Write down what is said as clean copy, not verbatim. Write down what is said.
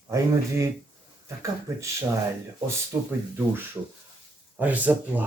А іноді така печаль оступить душу, аж заплачеш.